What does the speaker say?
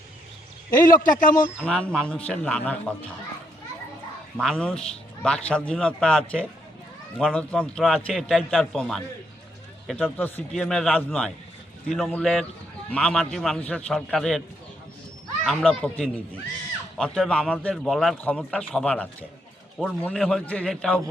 এই লোকটা কেমন? নানান মানুষের নানা কথা। মানুষ বাক স্বাধীনতা আছে, গণতন্ত্র আছে, এটাই তার প্রমাণ। এটা তো সিপিএমের রাজ নয়, তৃণমূলের মা মাটি মানুষের সরকারের আমরা প্রতিনিধি। অতএব আমাদের বলার ক্ষমতা সবার আছে। ওর মনে হয়েছে যেটাও।